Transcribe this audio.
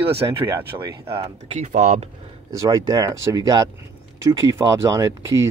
Keyless entry, actually. The key fob is right there. So you got two key fobs on it, keys.